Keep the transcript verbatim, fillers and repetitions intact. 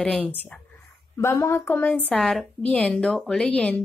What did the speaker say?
Vamos a comenzar viendo o leyendo.